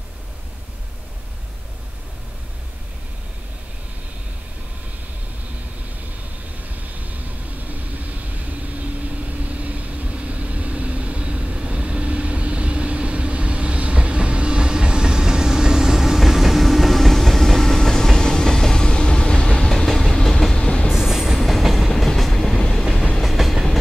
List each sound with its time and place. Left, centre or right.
7.1 s vehicle: right; by 19.9 s centre
19.9 s train: centre
20.5 s train: left
20.9 s train: centre